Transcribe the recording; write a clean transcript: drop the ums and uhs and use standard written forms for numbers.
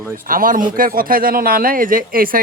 আমার মুখের কথায় যেন না নেয়, এই যে এই সাইড।